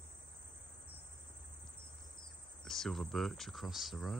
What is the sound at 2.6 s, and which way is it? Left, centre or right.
Speech, centre.